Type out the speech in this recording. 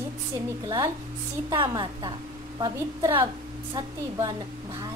से निकलल सीता माता पवित्र सती बन।